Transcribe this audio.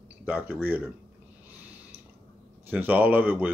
Dr. Reardon. Since all of it